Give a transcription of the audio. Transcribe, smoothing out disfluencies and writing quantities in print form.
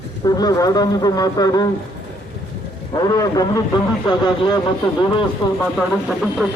ಕೂಡಲೇ ವಾರ್ಡನಿಗೂ ಮಾತಾಡಿ, ಅವರು ಗಮನಕ್ಕೆ ಬಂದಿದ್ದಾಗಲೇ ಮತ್ತೆ ಡಿವೈಎಸ್ಪಿ ಮಾತಾಡಿ, ಸಬ್ ಇನ್ಸ್ಪೆಕ್ಟರ್.